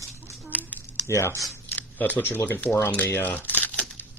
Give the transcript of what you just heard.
Yeah, that's what you're looking for on the.